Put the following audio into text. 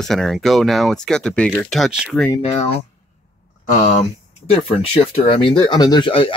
Center and go now. It's got the bigger touchscreen now. Different shifter. I mean, there's.